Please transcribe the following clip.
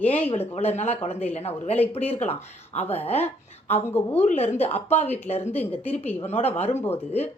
ஏன் இவளுக்கு இவ்வளோ நாளாக குழந்தை இல்லைன்னா, ஒருவேளை இப்படி இருக்கலாம். அவ அவங்க ஊர்ல இருந்து அப்பா வீட்டில இருந்து இங்கே திருப்பி இவனோட வரும்போது.